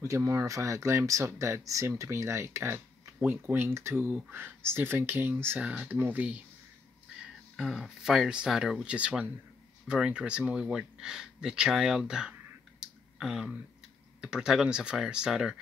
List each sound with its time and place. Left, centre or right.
0.0 s speech: right
2.0 s speech: right
4.1 s speech: right
5.6 s speech: right
5.9 s speech: right
7.5 s speech: centre
8.8 s speech: centre
12.8 s a sound: centre
14.2 s speech: centre